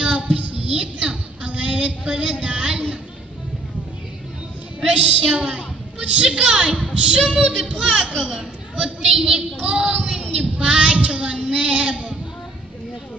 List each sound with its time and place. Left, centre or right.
0.0 s child singing: right
0.7 s music: right
1.7 s a sound: right
4.8 s a woman's voice: right
8.2 s a child's voice: right
9.0 s speech: right